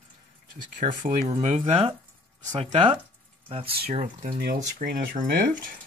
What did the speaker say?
Just carefully remove that, just like that. Then the old screen is removed.